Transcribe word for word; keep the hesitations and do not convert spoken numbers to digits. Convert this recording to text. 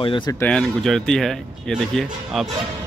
और इधर से ट्रेन गुजरती है, ये देखिए आप।